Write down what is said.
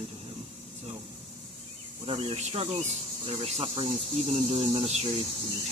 To him. So, whatever your struggles, whatever your sufferings, even in doing ministry, when you're